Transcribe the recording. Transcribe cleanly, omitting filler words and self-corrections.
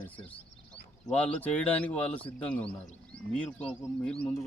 వాళ్ళు చేయడానికి వాళ్ళు సిద్ధంగా ఉన్నారు. మీరు ముందుకు.